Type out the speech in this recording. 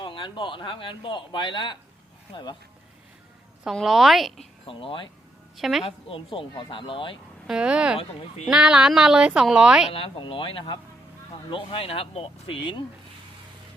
งานเบาะนะครับ งานเบาะใบละเท่าไหร่วะ 200 200 ใช่ไหม ถ้ารวมส่งขอ300 เออ ร้อยส่งให้ฟรี หน้าร้านมาเลย200 หน้าร้าน200นะครับโละให้นะครับ เบาะศีล